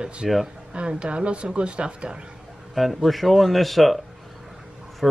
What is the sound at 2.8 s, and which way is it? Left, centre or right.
Speech, centre.